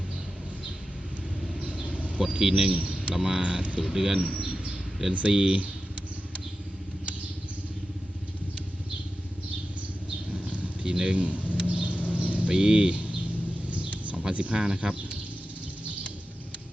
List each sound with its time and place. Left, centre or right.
1.6 s a sound: right
2.4 s speech: right
3.2 s speech: right
3.4 s a man's voice: right
3.8 s speech: centre
5.3 s speech: right
10.4 s a sound: right
10.8 s a man's voice: right
11.6 s a sound: right
12.5 s speech: right
14.5 s speech: right